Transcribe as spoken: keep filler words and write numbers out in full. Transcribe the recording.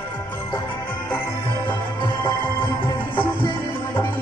(no speech)